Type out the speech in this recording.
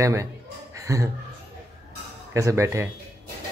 में कैसे बैठे हैं।